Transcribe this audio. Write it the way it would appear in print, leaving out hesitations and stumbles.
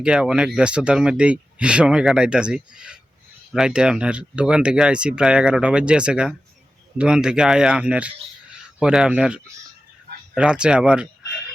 অনেক ব্যস্ততার মধ্যেই সময় কাটাইতাছি। রাইতে আপনার দোকান থেকে আইছি প্রায় 11টা বাজে আছে গা। দোকান থেকে আয়া আপনার পরে আপনার রাত্রে আবার।